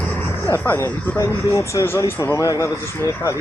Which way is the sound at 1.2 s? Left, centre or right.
Left.